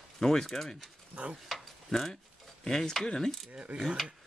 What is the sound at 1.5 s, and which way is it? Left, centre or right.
Mechanisms, centre.